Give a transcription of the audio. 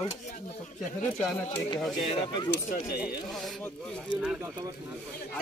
मतलब चेहरे पे आना चाहिए कि हाँ। चेहरा पे गुस्सा चाहिए।